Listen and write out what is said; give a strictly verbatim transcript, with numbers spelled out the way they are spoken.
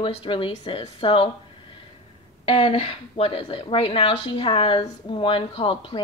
Newest releases. So, and what is it? Right now she has one called Plan.